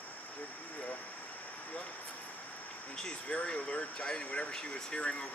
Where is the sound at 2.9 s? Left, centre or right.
Centre.